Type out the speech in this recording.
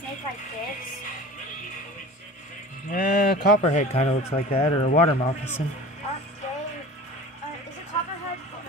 Snake like this? Yeah, copperhead kind of looks like that, or a water moccasin. Aren't they? Is a copperhead?